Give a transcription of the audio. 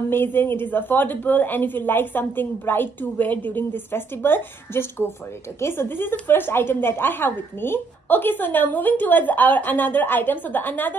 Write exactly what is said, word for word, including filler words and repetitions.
Amazing, it is affordable, and if you like something bright to wear during this festival, just go for it. Okay, so this is the first item that I have with me. Okay, so now moving towards our another item. So the another